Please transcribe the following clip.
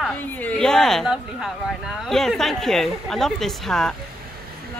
Do you? Yeah. Lovely hat right now. Yeah, thank you. I love this hat.